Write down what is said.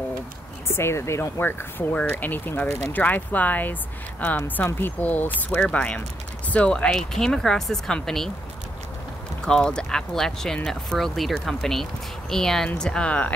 Say that they don't work for anything other than dry flies. Some people swear by them. So I came across this company called Appalachian Furled Leader Company, and I